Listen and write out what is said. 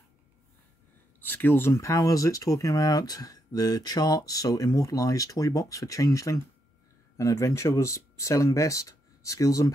Skills and powers it's talking about. The charts, so Immortalized Toy Box for Changeling and Adventure was selling best. Skills and